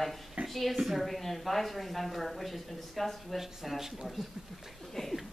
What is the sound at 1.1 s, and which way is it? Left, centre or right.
A woman's voice, centre.